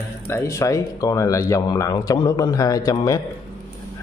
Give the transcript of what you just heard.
Đáy xoáy, con này là dòng lặn chống nước đến 200m.